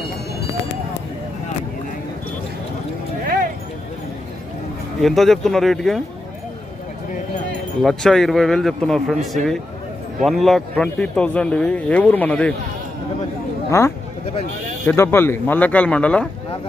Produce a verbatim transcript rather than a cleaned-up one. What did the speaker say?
ఎంత చెప్తున్నారు వీటికి? లక్ష ఇరవై వేలు చెప్తున్నారు ఫ్రెండ్స్. ఇవి one lock twenty thousand. ఇవి ఏ ఊరు మనది? పెద్దపల్లి, మల్దకల్ మండల.